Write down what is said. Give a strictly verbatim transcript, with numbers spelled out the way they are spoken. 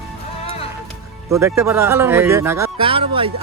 তো দেখতে পারা এই নাগা কার ভাই।